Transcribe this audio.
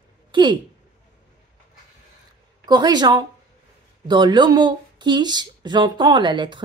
K. Corrigeons. Dans le mot quiche, j'entends la lettre.